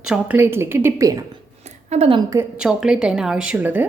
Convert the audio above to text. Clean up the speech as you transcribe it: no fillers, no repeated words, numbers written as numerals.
ചോക്ലേറ്റിലേക്ക് dip ചെയ്യണം. അപ്പോൾ നമുക്ക് ചോക്ലേറ്റ് അതിന് ആവശ്യമുള്ളത്.